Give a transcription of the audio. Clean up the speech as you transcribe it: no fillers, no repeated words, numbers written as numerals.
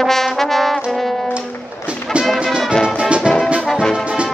(no speech)